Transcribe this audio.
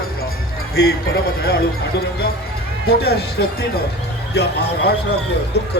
हे परमदयाळू पांडुरंगा, मोठ्या श्रद्धेनं या महाराष्ट्रातलं दुःख.